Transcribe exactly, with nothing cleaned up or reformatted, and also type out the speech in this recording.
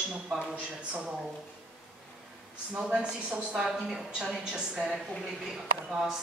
Pavlu Švecovou. Snoubenci jsou státními občany České republiky a prohlásí.